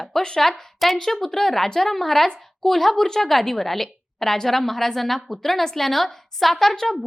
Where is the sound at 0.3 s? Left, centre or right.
Centre.